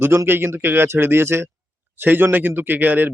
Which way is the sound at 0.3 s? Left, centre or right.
Right.